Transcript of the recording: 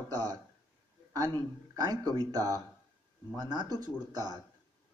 आनी कांय कविता मनांतूच उरतात.